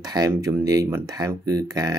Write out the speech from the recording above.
ថែមជំនាញបន្ថែមគឺការ។